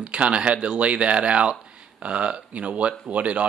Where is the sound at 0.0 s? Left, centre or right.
Right.